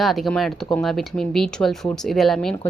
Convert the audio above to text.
அதிகமாக எடுத்துக்கோங்க. Vitamin B12 foods இது எல்லாமே.